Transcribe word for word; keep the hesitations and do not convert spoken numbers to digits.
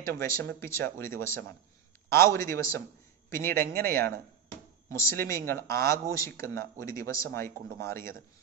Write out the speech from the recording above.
വിഷമിപ്പിച്ച ഒരു ദിവസമാണ്. ആ ഒരു ദിവസം പിന്നീട് എങ്ങനെയാണ് മുസ്ലിമീങ്ങൾ ആഘോഷിക്കുന്ന ഒരു ദിവസമായി കൊണ്ട് മാറിയത്?